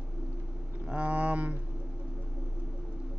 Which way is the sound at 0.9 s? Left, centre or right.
Centre.